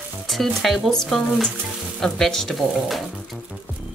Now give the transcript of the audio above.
2 tablespoons of vegetable oil.